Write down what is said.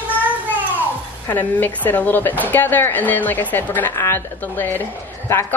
Kind of mix it a little bit together, and then, like I said, we're gonna add the lid back